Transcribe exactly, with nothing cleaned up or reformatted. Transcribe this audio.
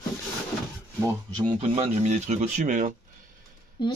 Bon, j'ai mon Pullman, j'ai mis des trucs au-dessus, mais regarde. Mm.